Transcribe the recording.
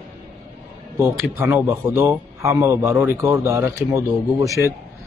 Боқӣ паноҳ ба Худо, ҳама ба барори кор, дар ҳаққи мо дуогӯ бошед.